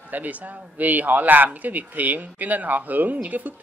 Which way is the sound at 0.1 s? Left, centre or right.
Right.